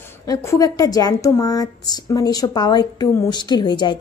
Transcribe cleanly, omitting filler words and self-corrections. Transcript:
খুব একটা জ্যান্ত মাছ মানে এসব পাওয়া একটু মুশকিল হয়ে যায়।